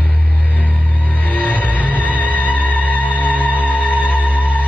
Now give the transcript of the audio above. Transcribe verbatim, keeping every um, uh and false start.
(no speech)